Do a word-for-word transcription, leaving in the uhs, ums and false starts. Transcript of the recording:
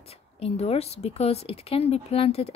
indoors because it can be planted.